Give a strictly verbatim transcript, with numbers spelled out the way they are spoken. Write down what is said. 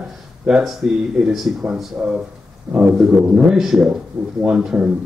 That's the eta sequence of, of the golden ratio with one term.